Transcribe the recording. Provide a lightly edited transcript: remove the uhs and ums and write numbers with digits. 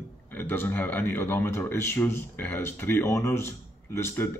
It doesn't have any odometer issues. It has 3 owners listed.